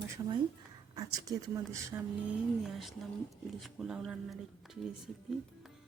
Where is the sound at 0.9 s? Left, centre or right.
Centre.